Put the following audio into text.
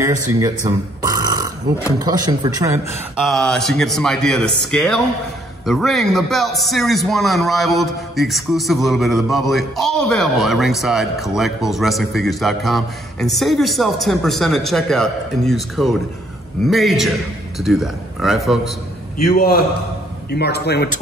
Here so you can get some little concussion for Trent. So you can get some idea of the scale, the ring, the belt, Series 1 Unrivaled, the exclusive little bit of the bubbly, all available at Ringside Collectibles, WrestlingFigures.com. And save yourself 10% at checkout and use code MAJOR to do that. All right, folks? You Mark's playing with